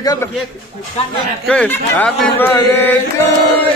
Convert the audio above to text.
Happy birthday to.